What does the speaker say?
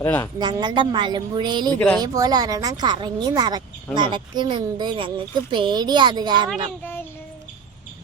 ഞങ്ങളുടെ മലമ്പുഴയിൽ ഇതേപോലെ ഒരെണ്ണം കറങ്ങി നടക്കുന്നുണ്ട്. ഞങ്ങൾക്ക് പേടിയാ അത് കാരണം.